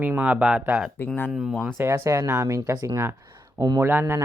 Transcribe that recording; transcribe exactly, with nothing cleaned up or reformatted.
Mga bata, tingnan mo, ang saya-saya namin kasi nga umulan na.